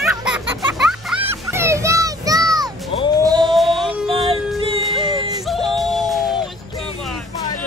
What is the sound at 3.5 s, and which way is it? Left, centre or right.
Music, centre.